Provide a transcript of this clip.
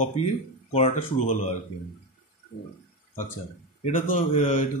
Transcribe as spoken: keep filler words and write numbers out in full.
Copy করাটা শুরু হলো আর কি। আচ্ছা, এটা তো এটা।